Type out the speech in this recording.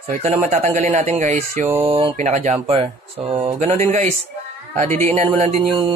So ito naman tatanggalin natin guys yung pinaka-jumper. So ganoon din guys, didiinan mo lang din yung